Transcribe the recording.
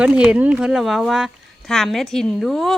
พิ่นเห็นเพิ่นละว่าถามแม่ถิ่นดู